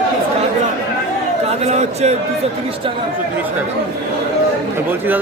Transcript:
কাতলা হচ্ছে 230 টাকা। 230 টাকা। আর বলছি দাদা।